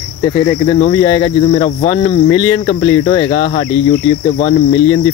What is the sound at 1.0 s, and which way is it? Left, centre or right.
Cricket, centre.